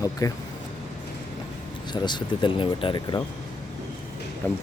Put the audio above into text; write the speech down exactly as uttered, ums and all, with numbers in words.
Okay, Saraswati తల్లిని పెట్టారు ఇక్కడ. టెంపుల్.